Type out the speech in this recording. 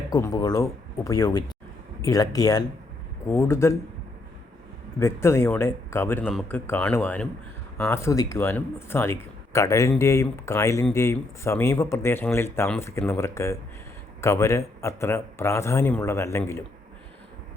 കൊമ്പുകളോ ഉപയോഗിച്ച് ഇളക്കിയാൽ കൂടുതൽ വ്യക്തതയോടെ കവര് നമുക്ക് കാണുവാനും ആസ്വദിക്കുവാനും സാധിക്കും. കടലിന്റെയും കായലിന്റെയും സമീപ പ്രദേശങ്ങളിൽ താമസിക്കുന്നവർക്ക് കവര് അത്ര പ്രാധാന്യമുള്ളതല്ലെങ്കിലും.